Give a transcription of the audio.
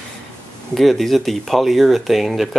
Good, these are the polyurethane. They've got